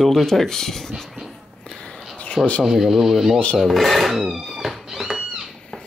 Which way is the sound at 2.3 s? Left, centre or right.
Left.